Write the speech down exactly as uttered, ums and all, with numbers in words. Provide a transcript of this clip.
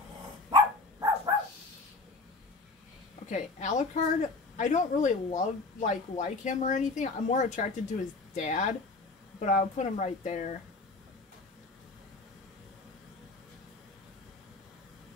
Okay, Alucard, I don't really love, like, like him or anything. I'm more attracted to his dad, but I'll put him right there.